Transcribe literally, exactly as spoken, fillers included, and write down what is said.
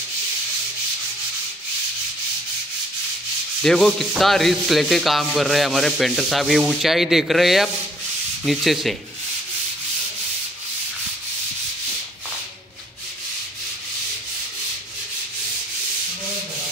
देखो कितना रिस्क लेके काम कर रहे हैं हमारे पेंटर साहब। ये ऊंचाई देख रहे हैं आप नीचे से।